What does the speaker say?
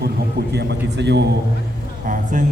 คุณหลวงปู่เจียมปกิสโย ซึ่ง